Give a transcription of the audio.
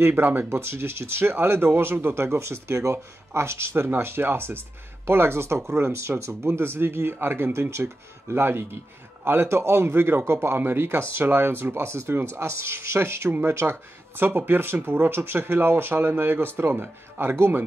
Mniej bramek, bo 33, ale dołożył do tego wszystkiego aż 14 asyst. Polak został królem strzelców Bundesligi, Argentyńczyk La Ligi. Ale to on wygrał Copa America, strzelając lub asystując aż w 6 meczach, co po pierwszym półroczu przechylało szale na jego stronę. Argument,